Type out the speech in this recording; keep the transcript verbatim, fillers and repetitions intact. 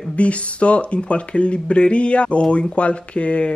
Visto in qualche libreria o in qualche